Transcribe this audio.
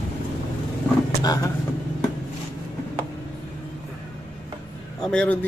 Aha. Meron din.